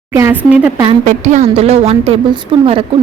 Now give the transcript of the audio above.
Gas మీద pan పెట్టి అందులో 1 టేబుల్ స్పూన్ వరకు.